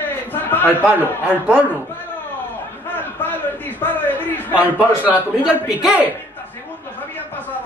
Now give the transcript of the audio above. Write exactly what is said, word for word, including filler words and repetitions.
Al palo, al palo. Al palo el disparo de Dries. Al palo, se la comió ya el Piqué. Segundos habían pasado.